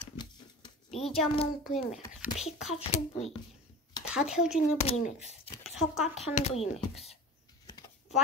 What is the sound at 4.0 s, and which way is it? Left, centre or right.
Speech, centre.